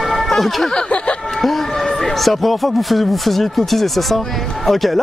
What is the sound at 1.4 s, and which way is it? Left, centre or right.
Speech, centre.